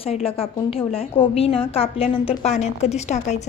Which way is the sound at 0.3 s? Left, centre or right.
Left.